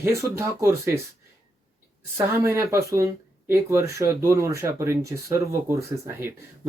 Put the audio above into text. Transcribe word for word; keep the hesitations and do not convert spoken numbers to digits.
हे सुद्धा कोर्सेस सहा महिन्यापासून एक वर्ष, दोन वर्षापर्यंतचे सर्व कोर्सेस आहेत.